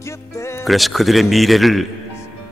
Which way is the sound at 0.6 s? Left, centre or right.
Centre.